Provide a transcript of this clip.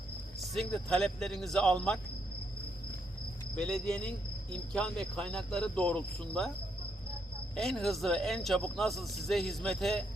Sizin de taleplerinizi almak, belediyenin imkan ve kaynakları doğrultusunda en hızlı ve en çabuk nasıl size hizmete